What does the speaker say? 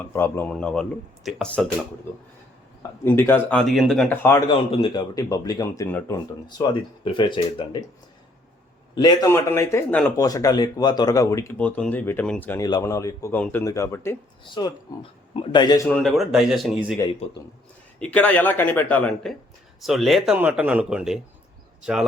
Problem ఉన్న వాళ్ళు అస్సలు తినకూడదు. Because అది ఎందుకంటే హార్డ్గా ఉంటుంది కాబట్టి బబ్లిగమ్ తిన్నట్టు ఉంటుంది. సో అది ప్రిఫర్ చేయొద్దండి. లేత మటన్ అయితే దానిలో పోషకాలు ఎక్కువ, త్వరగా ఉడికిపోతుంది, విటమిన్స్ కానీ లవణాలు ఎక్కువగా ఉంటుంది కాబట్టి సో డైజెషన్ ఉంటే కూడా డైజెషన్ ఈజీగా అయిపోతుంది. ఇక్కడ ఎలా కనిపెట్టాలంటే, సో లేత మటన్ అనుకోండి చాలా.